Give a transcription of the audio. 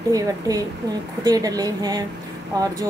गड्ढे वड्ढे खुदे डले हैं और जो।